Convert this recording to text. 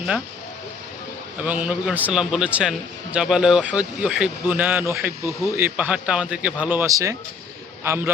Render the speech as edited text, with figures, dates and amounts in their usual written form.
না। এবং নবী করিম সাল্লাম বলেছেন, জাবাল উহুদ ইউহিব্বুনা নুহিব্বুহু, এই পাহাড়টা আমাদেরকে ভালোবাসে, আমরা।